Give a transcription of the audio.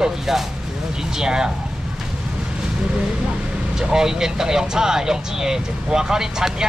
去啦，真正啦。一乌鱼煎汤用炒的，用煎的，外口你餐厅。